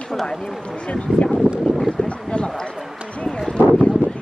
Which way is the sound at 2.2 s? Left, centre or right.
Left.